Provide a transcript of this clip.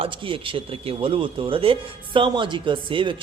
ರಾಜಕೀಯ ಕ್ಷೇತ್ರಕ್ಕೆ ಒಲವು ತೋರದೆ ಸಾಮಾಜಿಕ ಸೇವೆ.